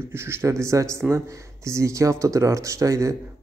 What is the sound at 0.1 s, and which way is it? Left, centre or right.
A man's voice, right.